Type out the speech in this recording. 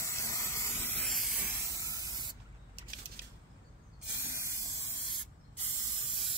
(no speech)